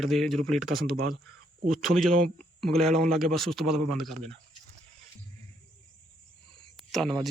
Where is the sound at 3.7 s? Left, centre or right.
Right.